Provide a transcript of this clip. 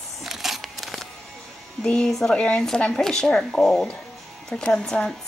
These little earrings that I'm pretty sure are gold for 10 cents.